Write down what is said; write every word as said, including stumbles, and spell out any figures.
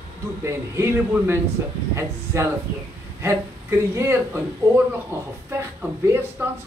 Doet bij een heleboel mensen hetzelfde. Het creëert een oorlog, een gevecht, een weerstands.